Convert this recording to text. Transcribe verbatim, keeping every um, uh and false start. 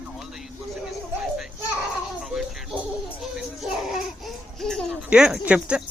All the universities wifi provide చేయడం, offices. ఏ చెప్తే.